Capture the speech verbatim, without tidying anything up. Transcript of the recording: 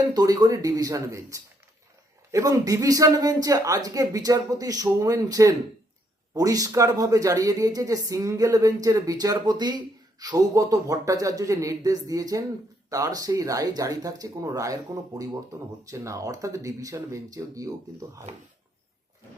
তড়িঘড়ি division bench. এবং division বেঞ্চে আজকে বিচারপতি সৌমেন সেন পরিষ্কারভাবে জানিয়ে দিয়েছে যে সিঙ্গেল বেঞ্চের বিচারপতি সৌগত ভট্টাচার্য যে নির্দেশ দিয়েছেন, তার সেই রায় জারি থাকছে, কোনো রায়ের কোনো পরিবর্তন হচ্ছে না। অর্থাৎ ডিভিশন বেঞ্চেও গিয়েও কিন্তু হারল।